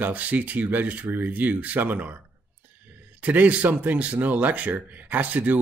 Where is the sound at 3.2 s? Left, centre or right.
Right.